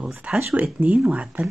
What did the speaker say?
غرزة حشو، 2 وعلى التالتة.